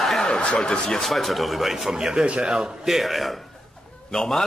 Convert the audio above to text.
Al sollte Sie jetzt weiter darüber informieren. Welcher Al? Der Al. Normal.